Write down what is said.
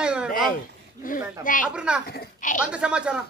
அப்புறம் வந்த சமாச்சாரம்.